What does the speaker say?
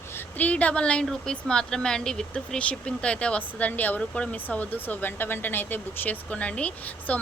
399 rupees మాత్రమే అండి. With free షిప్పింగ్తో అయితే వస్తుందండి. ఎవరు కూడా మిస్ అవ్వద్దు. సో వెంట వెంటనే అయితే బుక్ చేసుకోనండి. సో.